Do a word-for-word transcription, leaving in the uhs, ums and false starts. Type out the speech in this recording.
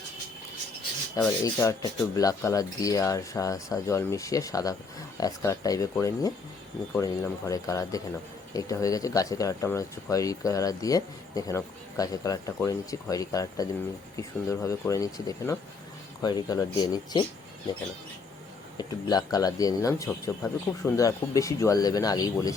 এবার এই কালারটা একটু ব্ল্যাক কালার দিয়ে আর জল মিশিয়ে সাদা অ্যাশ কালার টাইপের করে নিয়ে করে নিলাম ঘরের কালার। দেখে নাও, এটা হয়ে গেছে। গাছের কালারটা আমরা হচ্ছে খয়েরি কালার দিয়ে দেখে নাও, গাছের কালারটা করে নিচ্ছি। খয়েরি কালারটা কী সুন্দরভাবে করে নিচ্ছি দেখে নাও। খয়েরি কালার দিয়ে নিচ্ছি, দেখে নাও। একটু ব্ল্যাক কালার দিয়ে নিলাম ছোপ ছোপভাবে, খুব সুন্দর। আর খুব বেশি জল দেবে না, আগেই বলেছি।